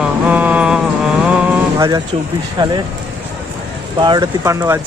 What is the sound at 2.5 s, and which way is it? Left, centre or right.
Speech, centre.